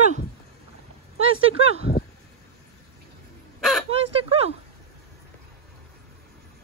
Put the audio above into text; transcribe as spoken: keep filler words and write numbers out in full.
Crow? Where's the crow? Where's the crow?